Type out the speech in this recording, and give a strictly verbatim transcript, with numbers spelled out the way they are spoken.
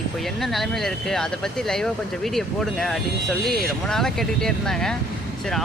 இப்போ என்ன நிலமையில இருக்குது, அதை பற்றி லைவாக கொஞ்சம் வீடியோ போடுங்க அப்படின்னு சொல்லி ரொம்ப நாளாக கேட்டுக்கிட்டே இருந்தாங்க. சரி.